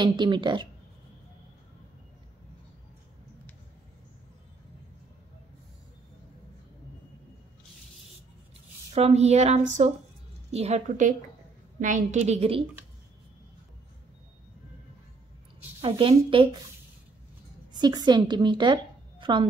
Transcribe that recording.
Centimeter. From here also you have to take 90 degree. Again take 6 centimeter from.